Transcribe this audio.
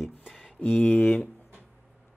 E.